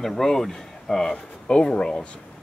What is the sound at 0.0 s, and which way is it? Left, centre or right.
Speech, centre.